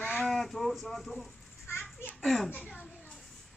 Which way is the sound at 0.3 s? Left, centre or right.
Centre.